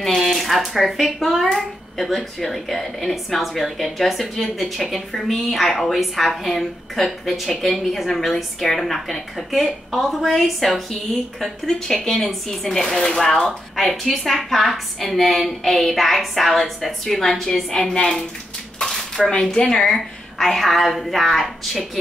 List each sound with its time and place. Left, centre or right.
0.0 s speech: centre
12.0 s speech: centre
18.9 s dishes: centre
19.5 s a woman's voice: left
19.8 s speech: centre